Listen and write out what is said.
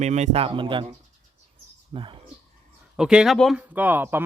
ไม่ทราบเหมือนกัน นะ โอเคครับผมก็ประมาณ